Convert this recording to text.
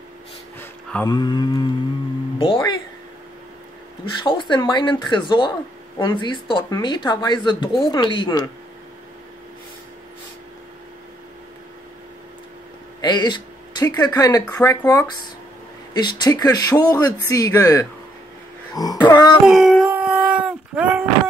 Ham. Boy, du schaust in meinen Tresor und siehst dort meterweise Drogen liegen. Ey, ich ticke keine Crackrocks, ich ticke Schoreziegel. Bam!